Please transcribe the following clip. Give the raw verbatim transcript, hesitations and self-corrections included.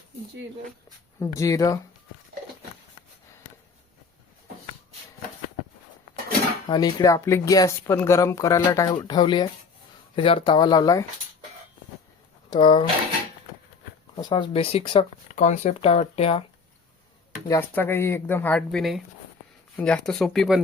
जिरं. जिरं. आणि इकडे आपली गॅस पण गरम करायला ठेव ठेवली आहे, त्याच्यावर तवा लावला आहे. तर असाच बेसिकसा कॉन्सेप्ट आहे वाटते हा. जास्त काही एकदम हार्ड बी नाही, जास्त सोपी पण.